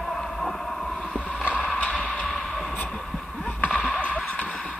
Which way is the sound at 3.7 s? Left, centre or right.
Centre.